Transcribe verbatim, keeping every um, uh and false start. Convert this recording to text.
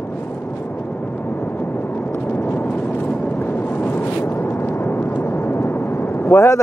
وهذا.